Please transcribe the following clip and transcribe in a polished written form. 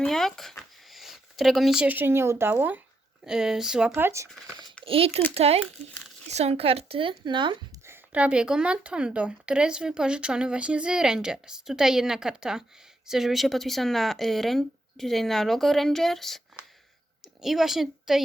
Jak, którego mi się jeszcze nie udało złapać. I tutaj są karty na Rabbiego Matondo, który jest wypożyczony właśnie z Rangers. Tutaj jedna karta, chcę, żeby się podpisał tutaj na logo Rangers. I właśnie tutaj.